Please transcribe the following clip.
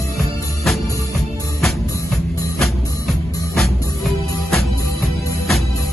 (no speech)